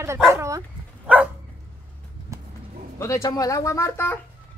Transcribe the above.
Del perro, ¿va? ¿Dónde echamos el agua, Marta?